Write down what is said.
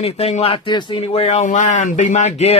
Anything like this anywhere online, be my guest.